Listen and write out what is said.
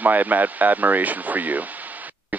My admiration for you.